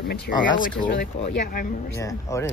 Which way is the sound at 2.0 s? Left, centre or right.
Centre.